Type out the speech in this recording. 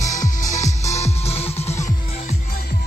(no speech)